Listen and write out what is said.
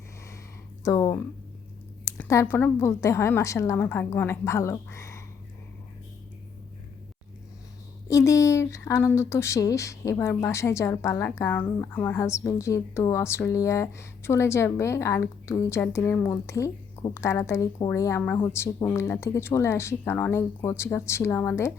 তো তারপরে বলতে হয় মাশাআল্লাহ আমার ভাগ্য অনেক ভালো। ঈদের আনন্দ তো শেষ, এবার বাসায় যাওয়ার পালা, কারণ আমার হাজব্যান্ড যেহেতু অস্ট্রেলিয়া চলে যাবে আর 2-4 দিনের মধ্যেই, খুব তাড়াতাড়ি করে আমরা হচ্ছে কুমিল্লা থেকে চলে আসি, কারণ অনেক গোছগাছ ছিল আমাদের।